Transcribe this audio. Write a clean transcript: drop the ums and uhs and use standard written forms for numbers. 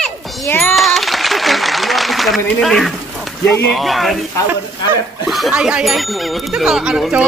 Iya. Dulu aku suka main ini nih. Ya iya, karet. Ay, ay, ay. Itu kalau anak cowok.